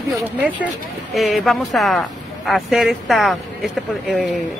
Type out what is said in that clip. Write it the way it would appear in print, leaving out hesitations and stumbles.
2 meses vamos a hacer